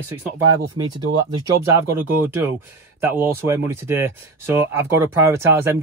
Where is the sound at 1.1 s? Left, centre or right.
Right.